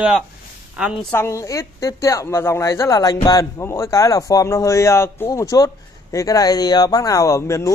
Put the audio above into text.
Ăn xăng ít, tiết kiệm và dòng này rất là lành bền. Có mỗi cái là form nó hơi cũ một chút. Thì cái này thì bác nào ở miền núi.